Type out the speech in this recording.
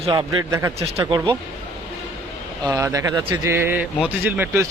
Update দেখার চেষ্টা করব। দেখা যাচ্ছে যে মতিঝিল মেট্রো।